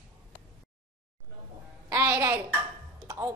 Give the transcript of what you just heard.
Đây đây.